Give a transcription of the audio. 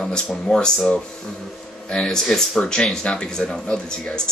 On this one more so, and it's for a change, not because I don't know these guys.